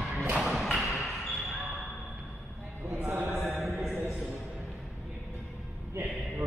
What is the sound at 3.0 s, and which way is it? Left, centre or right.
Mantra, right.